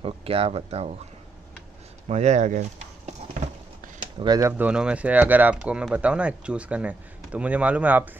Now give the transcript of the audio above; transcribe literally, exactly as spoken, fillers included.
तो क्या बताओ, मज़ा आ गया। तो गाइस आप दोनों में से अगर आपको मैं बताऊँ ना एक चूज़ करने, तो मुझे मालूम है आप।